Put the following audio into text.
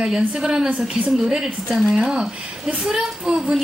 연습을 하면서 계속 노래를 듣잖아요. 근데 후렴 부분이.